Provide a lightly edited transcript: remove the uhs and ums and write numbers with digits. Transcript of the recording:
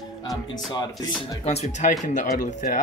Inside of fish. Once we've taken the otolith out,